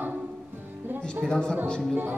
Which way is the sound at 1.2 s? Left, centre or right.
Centre.